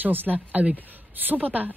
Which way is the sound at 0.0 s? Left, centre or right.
Right.